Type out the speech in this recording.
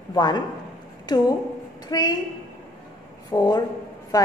1, 2, 3, 4, 5.